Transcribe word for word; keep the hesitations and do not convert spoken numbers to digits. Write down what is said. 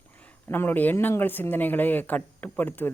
நம்மளுடைய எண்ணங்கள், சிந்தனைகளை கட்டுப்படுத்துவது.